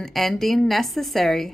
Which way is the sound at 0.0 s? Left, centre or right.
Centre.